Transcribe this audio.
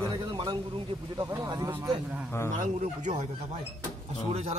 এখানে মারাং গুরুং যে পুজোটা হয় না আদিবাসীদের, মারাং গুরুং পুজো হয় দাদা ভাই। আর শহরে যারা।